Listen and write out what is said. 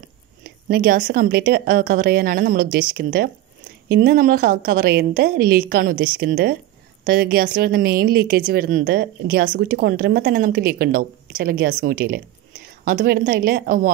പിന്നെ gas complete cover ചെയ്യാനാണ് നമ്മൾ ഉദ്ദേശിക്കുന്നത്. ഇന്ന് നമ്മൾ കവർ ചെയ്യുന്നത് ലീക്കാണ് ഉദ്ദേശിക്കുന്നത്. അതായത് ഗ്യാസിൽ വരുന്ന മെയിൻ ലീക്കേജ് വരുന്നത് ഗ്യാസ് കുറ്റി കൊണ്ടുവരുമ്പോൾ തന്നെ നമുക്ക് ലീക്ക് ഉണ്ടാവും ചില ഗ്യാസ് കുറ്റിയിൽ. അത് വരുന്നത് അതിൽ.